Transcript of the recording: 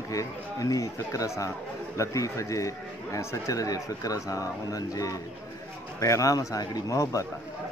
کي انهي فڪر سان، لطيف جي ۽ سچل جي فڪر سان، انهن جي پيغام سان هڪڙي محبت آهي.